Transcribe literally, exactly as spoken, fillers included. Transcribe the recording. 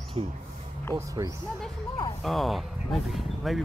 Two or three. No, there's more. Oh, maybe, maybe.